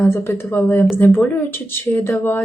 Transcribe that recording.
Запитували знеболюючі чи давати.